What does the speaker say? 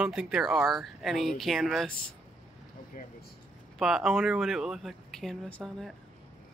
Don't think there are any canvas. No canvas. But I wonder what it would look like with canvas on it.